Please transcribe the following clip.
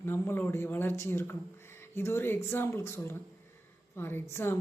நம்மளுடைய வளர்ச்சியும் இருக்கணும். இது ஒரு எக்ஸாம்பிளுக்கு சொல்கிறேன். For example.